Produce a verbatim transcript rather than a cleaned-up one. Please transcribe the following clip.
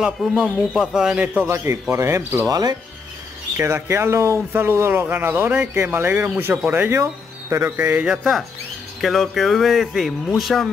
La pluma muy pasada en estos de aquí, por ejemplo, ¿vale? Que de aquí a los, un saludo a los ganadores, que me alegro mucho por ellos, pero que ya está. Que lo que os voy a decir, muchas